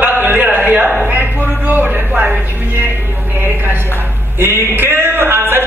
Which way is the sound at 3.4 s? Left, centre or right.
Right.